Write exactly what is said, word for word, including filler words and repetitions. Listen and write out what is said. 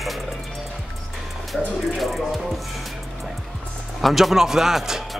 That's what you're jumping off of? I'm jumping off that.